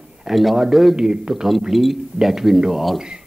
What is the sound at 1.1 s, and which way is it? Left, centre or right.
Speech, centre.